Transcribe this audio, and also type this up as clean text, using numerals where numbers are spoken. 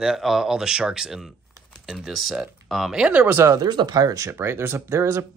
All the sharks in this set. And there's the pirate ship, right? There is a